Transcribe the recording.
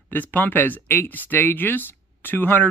This pump has 8 stages, 200